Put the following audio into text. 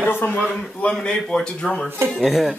I go from Lemonade Boy to drummer. Yeah.